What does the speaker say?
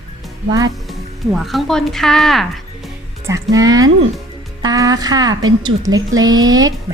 วาดหัวข้างบนค่ะ จากนั้นตาค่ะเป็นจุดเล็กๆ